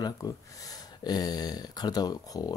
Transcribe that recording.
らく、体をこう。